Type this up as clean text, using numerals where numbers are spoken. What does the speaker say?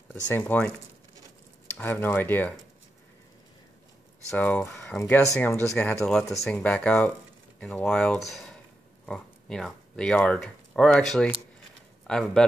At the same point, I have no idea. So I'm guessing I'm just gonna have to let this thing back out in the wild, well, you know, the yard. Or actually, I have a better